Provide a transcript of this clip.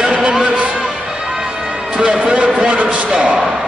Gentlemen, to a four-pointed star.